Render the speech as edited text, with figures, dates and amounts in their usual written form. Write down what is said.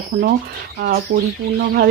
এখনও পরিপূর্ণভাবে।